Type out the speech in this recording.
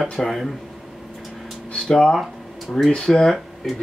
Time. Stop, reset,